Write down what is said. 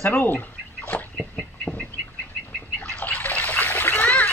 Seru.